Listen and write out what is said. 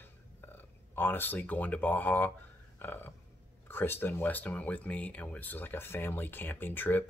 Honestly, going to Baja, Krista and Weston went with me, and it was just like a family camping trip.